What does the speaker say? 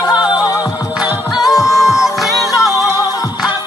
Home. Now I belong. I